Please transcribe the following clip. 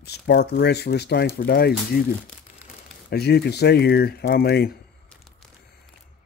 Spark arrest for this thing for days, as you can see here. I mean,